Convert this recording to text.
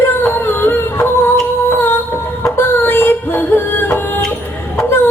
ร่มโพ ใบพึง น